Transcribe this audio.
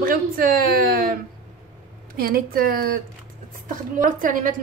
تبغيو يعني تستخدموا التعليمات.